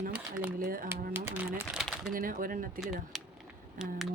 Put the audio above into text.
അല്ലെങ്കിൽ 6 എണ്ണം, അങ്ങനെ ഇതിങ്ങനെ ഒരെണ്ണത്തിൽ ഇതാ.